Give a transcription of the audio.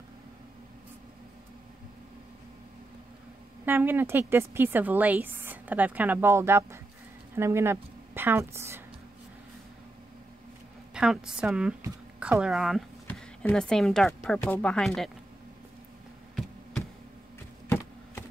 Now I'm going to take this piece of lace that I've kind of balled up and I'm going to pounce some color on in the same dark purple behind it.